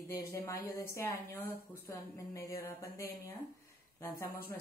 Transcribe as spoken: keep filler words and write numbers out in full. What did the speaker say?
Desde mayo de este año, justo en medio de la pandemia, lanzamos nuestra